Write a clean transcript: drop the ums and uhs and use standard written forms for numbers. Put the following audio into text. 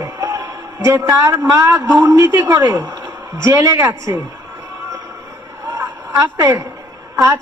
যে তার মা দুর্নীতি করে জেলে গেছে। আস্তে। আজ।